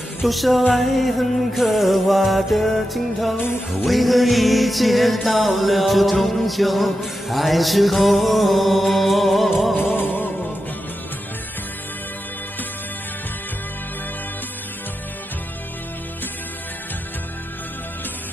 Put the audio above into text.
多少爱恨刻画的镜头，为何一切到了终究还是空？